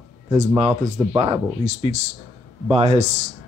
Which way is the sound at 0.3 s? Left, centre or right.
Centre.